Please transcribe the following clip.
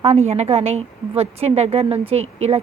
అని అనగానే వచ్చిన దగ్గర నుంచి ఇలా.